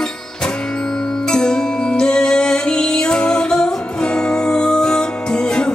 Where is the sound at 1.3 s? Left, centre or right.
Centre.